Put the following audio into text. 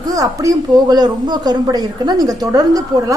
அப்படியும் போகலை, ரொம்ப கரும்படை இருக்குன்னா நீங்கள் தொடர்ந்து போடலாம்.